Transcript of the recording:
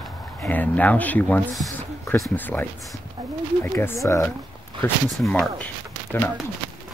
And now she wants Christmas lights. I guess Christmas in March. Don't know.